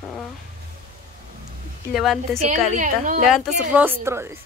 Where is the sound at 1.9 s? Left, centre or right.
Centre.